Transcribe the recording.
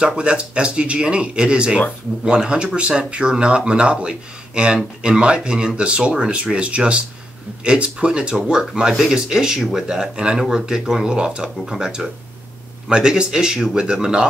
Stuck with SDG&E. It is a 100% pure monopoly. And in my opinion, the solar industry is just, it's putting it to work. My biggest issue with that, and I know we're going a little off topic, we'll come back to it. My biggest issue with the monopoly